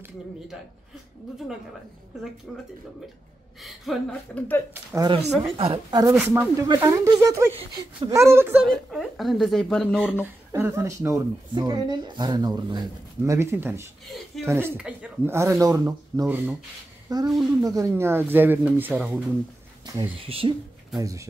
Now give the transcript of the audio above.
ይሄዳል። ብዙ ነገር አለ። ዘኪ እውነቴን ነው የምልህ። በእናትህ እርዳኝ። ኧረ በስመ አብ፣ ኧረ በስመ አብ፣ ኧረ እንደዚህ አትበይ። ኧረ በእግዚአብሔር፣ ኧረ እንደዚህ አይባልም፣ ነውር ነው። ኧረ ተነሽ፣ ነውር ነው፣ ነውር ነው። ኧረ ነውር ነው። እመቤቴን ተነሽ፣ ተነሽ። ኧረ ነውር ነው፣ ነውር ነው። ኧረ ሁሉን ነገር እኛ እግዚአብሔር ነው የሚሰራ ሁሉን። አይዞሽ፣ እሺ፣ አይዞሽ።